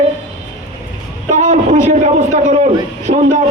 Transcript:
টহল পুলিশের ব্যবস্থা করুন। সন্ধ্যা।